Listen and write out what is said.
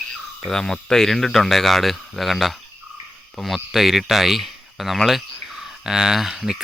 അപ്പോൾ ഇതാ മൊത്തം ഇരുണ്ടിട്ടുണ്ടേ കാട്, ഇതാ കണ്ടോ. അപ്പോൾ മൊത്തം ഇരുട്ടായി. അപ്പോൾ നമ്മൾ.